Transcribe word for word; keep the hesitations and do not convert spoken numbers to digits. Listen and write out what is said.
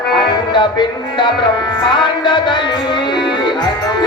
ಅಂಡ ಪಿಂಡ ಬ್ರಹ್ಮಾಂಡದಲ್ಲಿ.